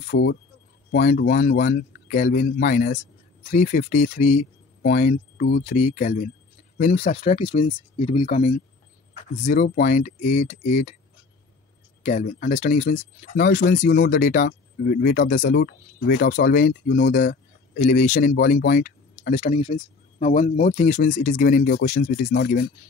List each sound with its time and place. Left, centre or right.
0.0 s speech: left
12.0 s speech: left
17.7 s speech: left